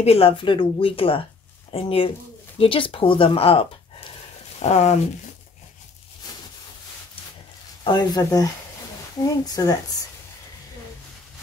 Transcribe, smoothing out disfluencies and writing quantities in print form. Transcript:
Babyluv little wiggler, and you just pull them up over the thing. So that's.